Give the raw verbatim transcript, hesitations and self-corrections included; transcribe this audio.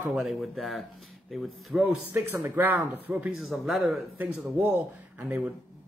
Where they would uh, they would throw sticks on the ground or throw pieces of leather, things at the wall, and they would.